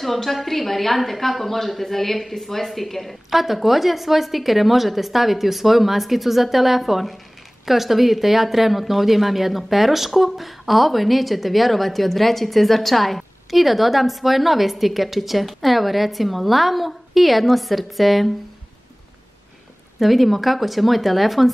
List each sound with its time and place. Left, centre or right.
0.0 s a woman's voice: centre
20.0 s a woman's voice: centre